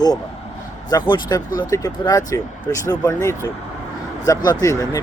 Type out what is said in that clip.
Дома. Захочете оплатити операцію, прийшли в больницю, заплатили. Не.